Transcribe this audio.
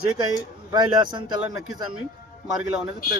जे काही राहिले असेल त्याला नक्कीच आम्ही मार्गी लावण्याचा प्रयत्न.